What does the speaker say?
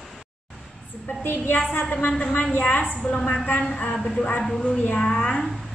Seperti biasa teman-teman ya, sebelum makan berdoa dulu ya.